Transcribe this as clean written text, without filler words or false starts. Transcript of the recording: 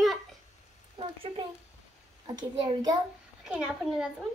Not dripping. Okay, there we go. Okay, now put another one.